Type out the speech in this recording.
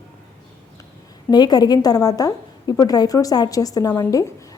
నెయ్యి కరిగిన తర్వాత ఇప్పుడు dry fruits add చేస్తున్నామండి.